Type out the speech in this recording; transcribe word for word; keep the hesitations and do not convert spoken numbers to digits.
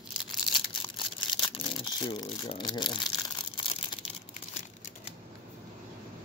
Let's see what we got here.